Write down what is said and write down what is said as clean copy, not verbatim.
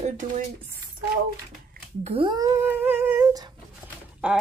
They're doing so good.